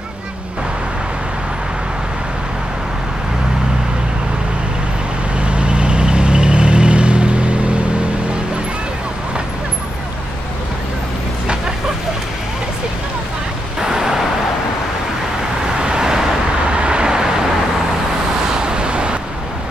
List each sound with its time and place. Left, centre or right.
5.4 s vehicle: right
13.7 s vehicle: centre
15.6 s vehicle: centre
16.7 s vehicle: right
18.5 s vehicle: right